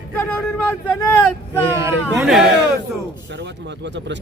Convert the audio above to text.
नवनिर्माण सेनेचा. सर्वात महत्वाचा प्रश्न.